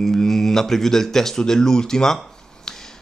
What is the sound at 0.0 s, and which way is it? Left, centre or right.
Speech, centre.